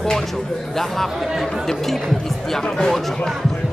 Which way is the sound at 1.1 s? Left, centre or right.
Centre.